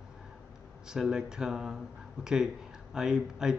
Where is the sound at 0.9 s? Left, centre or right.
Centre.